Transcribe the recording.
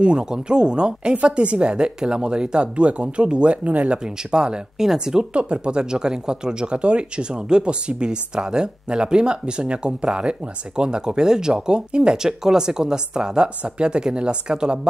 1 contro 1 e infatti si vede che la modalità 2 contro 2 non è la principale. Innanzitutto, per poter giocare in 4 giocatori ci sono due possibili strade. Nella prima bisogna comprare una seconda copia del gioco, invece con la seconda strada sappiate che nella scatola